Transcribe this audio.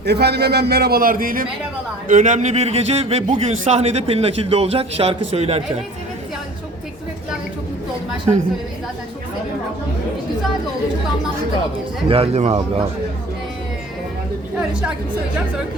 Efendim hemen merhabalar diyelim. Merhabalar. Önemli bir gece ve bugün sahnede Pelin Akil'de olacak şarkı söylerken. Evet, yani çok teklif ettiler ve çok mutlu oldum. Ben şarkı söylemeyi zaten çok seviyorum. Güzel de oldu, çok anlamlı da bir gece. Geldim abi al. Öyle şarkımı söyleyeceğim, sonra.